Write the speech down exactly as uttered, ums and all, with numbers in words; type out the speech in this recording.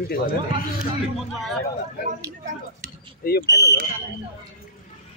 ए यो final हो।